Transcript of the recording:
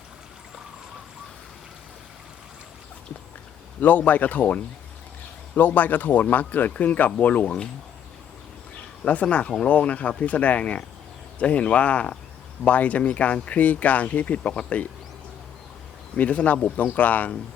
โรคใบกระโถน โรคใบกระโถนมักเกิดขึ้นกับบัวหลวง ลักษณะของโรคนะครับที่แสดงเนี่ย จะเห็นว่าใบจะมีการคลี่กลางที่ผิดปกติ มีลักษณะบุบตรงกลาง